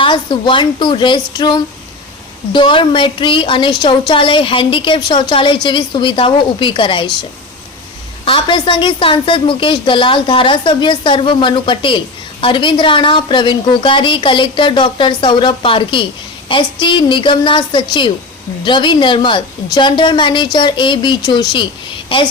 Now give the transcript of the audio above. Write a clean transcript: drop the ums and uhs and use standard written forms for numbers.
Class 1, 2 restroom, dormitory અને શૌચાલય, handicap શૌચાલય જેવી સુવિધાઓ ઊભી કરાઈ છે. આ પ્રસંગે સાંસદ મુકેશ દલાલ, ધારાસભ્ય સર્વ Manu Patel, Arvind Rana, Pravin Ghoghari, collector doctor Saurabh Parghi, ST નિગમના સચિવ રવિ નર્મદ, જનરલ મેનેજર એ બી જોશી, એસ.